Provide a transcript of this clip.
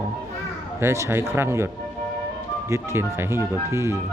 และใช้ครั่งหยด ยึดเทียนไขให้อยู่กับที่